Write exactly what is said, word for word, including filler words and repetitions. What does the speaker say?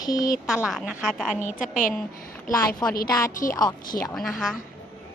ที่ตลาดนะคะ แต่อันนี้จะเป็นลายฟลอริดาที่ออกเขียวนะคะ